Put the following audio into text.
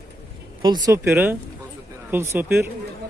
Pul super, a? Pul super.